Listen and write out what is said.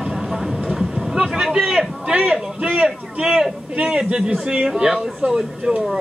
Look at the deer! Deer! Deer! Deer! Deer! Did you see him? Yep. Oh, so adorable.